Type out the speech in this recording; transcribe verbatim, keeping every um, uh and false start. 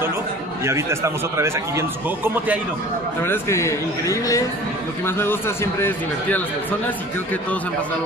Y ahorita estamos otra vez aquí viendo su juego. ¿Cómo te ha ido? La verdad es que increíble. Lo que más me gusta siempre es divertir a las personas y creo que todos han pasado.